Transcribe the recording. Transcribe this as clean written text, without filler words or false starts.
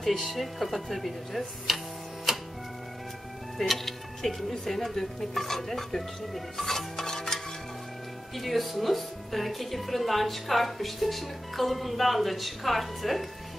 Ateşi kapatabiliriz ve kekin üzerine dökmek üzere götürebiliriz. Biliyorsunuz keki fırından çıkartmıştık. Şimdi kalıbından da çıkarttık.